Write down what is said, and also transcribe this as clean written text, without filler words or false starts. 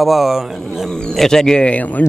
अब यसरी।